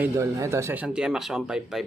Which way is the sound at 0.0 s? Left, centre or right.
Centre.